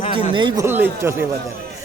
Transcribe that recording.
নেই বললেই চলে বাজারে।